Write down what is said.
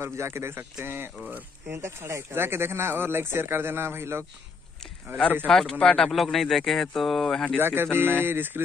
और जाके देख सकते हैं और जाके देखना और लाइक शेयर कर देना भाई लोग। और फर्स्ट पार्ट आप लोग नहीं देखे हैं तो यहाँ डिस्क्रिप्शन में।